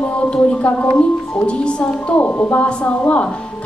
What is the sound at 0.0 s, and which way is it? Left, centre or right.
Speech, left.